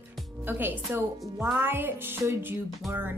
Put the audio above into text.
Okay, so why should you learn